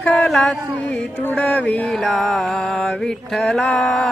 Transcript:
खलासी तुडविला विठ्ठला.